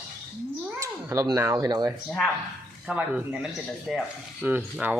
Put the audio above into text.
ลมหนาวพี่น้องเอ้ย นะครับ เข้ามากินเนี่ยมันเป็นตาแซ่บ เอา